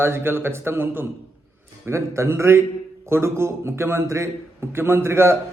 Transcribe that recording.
రాజకీయాలు ఖచ్చితంగా ఉంటుంది. ఎందుకంటే తండ్రి కొడుకు ముఖ్యమంత్రిగా.